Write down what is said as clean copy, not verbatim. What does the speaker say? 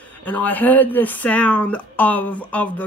And I heard the sound of the